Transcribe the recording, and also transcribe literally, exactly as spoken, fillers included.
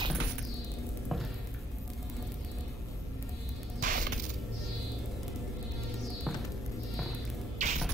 (no speech)